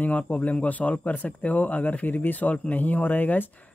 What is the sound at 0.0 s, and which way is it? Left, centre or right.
Speech, left.